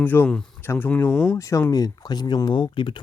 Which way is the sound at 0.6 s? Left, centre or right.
Left.